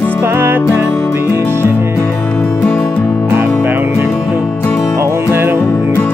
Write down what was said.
Spot that we share. I found new notes on that old.